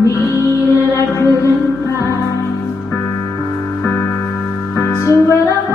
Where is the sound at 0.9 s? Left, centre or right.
Left.